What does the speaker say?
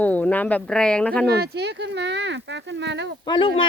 น้ำแบบแรงนะคะนุ่น ขึ้นมาชี้ขึ้นมาปลาขึ้นมาแล้ว มาลูกมา